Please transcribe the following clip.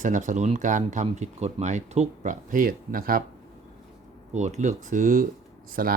สนับสนุนการทำผิดกฎหมายทุกประเภทนะครับ โปรดเลือกซื้อสลาก